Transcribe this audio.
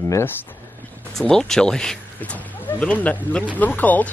Mist. It's a little chilly. It's a little cold.